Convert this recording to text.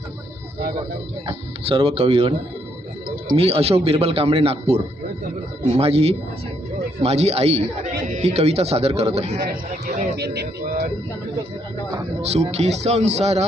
सर्व कविगण, मी अशोक बिरबल कांबळे, नागपूर. माझी माझी आई ही कविता सादर करत आहे. सुखी संसारा.